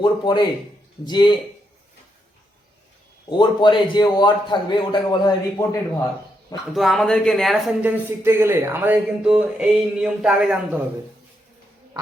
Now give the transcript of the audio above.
ওর পরে যে ওয়ার্ড থাকবে, ওটাকে বলা হয় রিপোর্টেড ভার্ব। তো আমাদেরকে ন্যারেশন চেঞ্জ শিখতে গেলে আমাদের কিন্তু এই নিয়মটা আগে জানতে হবে।